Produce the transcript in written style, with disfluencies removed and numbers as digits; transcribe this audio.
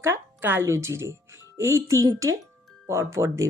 কালো জিরে, এই তিনটে পরপর দেবে।